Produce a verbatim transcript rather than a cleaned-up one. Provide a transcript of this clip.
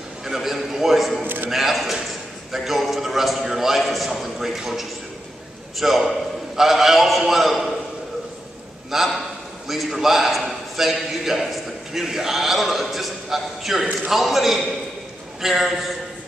And of in boys and, and athletes that go for the rest of your life is something great coaches do. So I, I also want to, not least or last, but thank you guys, the community. I, I don't know, just I'm curious, how many parents,